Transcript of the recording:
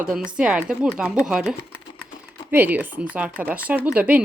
Aldığınız yerde buradan buharı veriyorsunuz arkadaşlar. Bu da benim.